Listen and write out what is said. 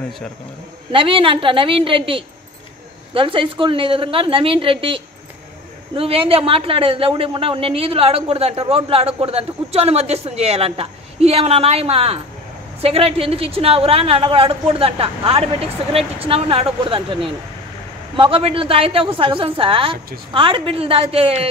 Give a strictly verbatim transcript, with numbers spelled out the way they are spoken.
నవీన్ అంట, Naveen Reddy, girls high school ఎదురుగా నవీన్ రెడ్డి. నువ్వేందే మాట్లాడేది లౌడి ముండా, నేను ఈదులు అడగకూడదంట, రోడ్లు అడగకూడదంట, కూర్చొని మధ్యస్థం చేయాలంట. ఇదేమన్నా న్యాయమా? సిగరెట్ ఎందుకు ఇచ్చినావురా అని అడగ అడగకూడదంట. ఆడబిడ్డకి సిగరెట్ ఇచ్చినావని అడగకూడదంట. నేను మగబిడ్డలు తాగితే ఒక సగసం సార్, ఆడబిడ్డలు తాగితే.